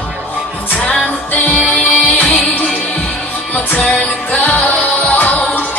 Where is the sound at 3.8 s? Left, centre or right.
Left.